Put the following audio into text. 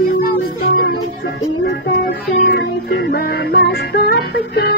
Улыбаются и летают зайки, мама с папой.